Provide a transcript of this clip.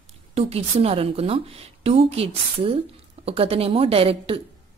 Two kids ఉన్నారు అనుకుందాం. Two kids, ఒకతనేమో direct.